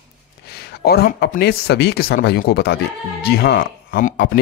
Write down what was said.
और हम अपने सभी किसान भाइयों को बता दें, जी हाँ, हम अपने